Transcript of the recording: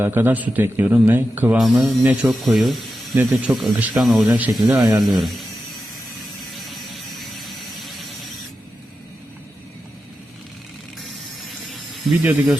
Kadar süt ekliyorum ve kıvamı ne çok koyu ne de çok akışkan olacak şekilde ayarlıyorum. Videoda